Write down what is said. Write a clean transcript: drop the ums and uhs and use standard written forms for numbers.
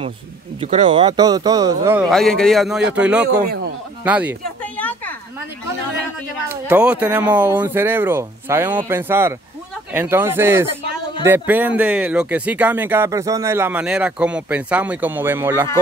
Yo creo, va, todo, todo, todo. Alguien que diga, no, yo estoy loco. Nadie. Yo estoy loca. Todos tenemos un cerebro, sabemos pensar. Entonces, depende, lo que sí cambia en cada persona es la manera como pensamos y cómo vemos las cosas.